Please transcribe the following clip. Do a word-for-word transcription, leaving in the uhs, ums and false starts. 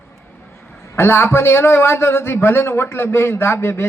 એટલે આપણને એનોય વાંધો નથી, ભલે ને ઓટલે બેહીને ધાબે બે.